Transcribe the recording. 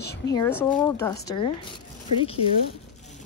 Here's a little duster. Pretty cute.